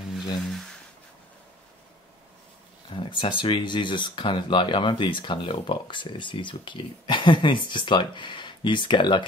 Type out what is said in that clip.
Engine. And accessories. These are kind of like, I remember these kind of little boxes. These were cute. It's just like, you used to get like